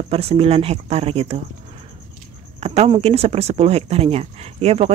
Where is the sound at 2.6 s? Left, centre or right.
Right.